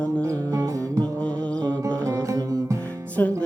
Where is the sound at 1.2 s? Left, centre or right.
Centre.